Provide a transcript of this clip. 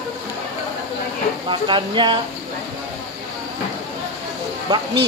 Makannya bakmi.